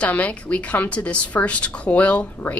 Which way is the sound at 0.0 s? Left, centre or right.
Left.